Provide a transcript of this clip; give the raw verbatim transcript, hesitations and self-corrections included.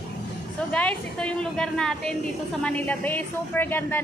So guys, ito yung lugar natin dito sa Manila Bay. Super ganda.